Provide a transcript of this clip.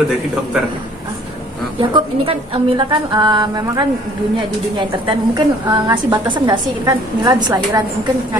Dari dokter. Yakub, ini kan Mila kan memang kan di dunia entertain, mungkin ngasih batasan nggak sih? Kan Mila habis lahiran, mungkin.